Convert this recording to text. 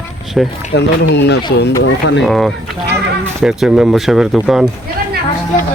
সে হচ্ছে মেম্বার সাহেবের দোকান।